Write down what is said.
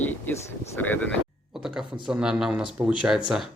І із середини. Отака функціональна у нас виходить.